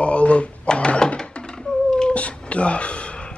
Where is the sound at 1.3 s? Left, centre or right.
Centre.